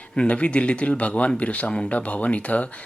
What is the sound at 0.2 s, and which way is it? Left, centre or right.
A man's voice, left.